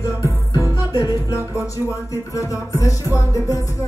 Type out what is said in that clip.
Her belly flat, but she want it flatter. Say she want the best.